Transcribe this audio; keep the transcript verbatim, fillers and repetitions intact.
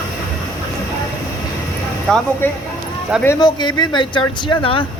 Kamo kay, sabi mo, Kevin, may charge yan ha.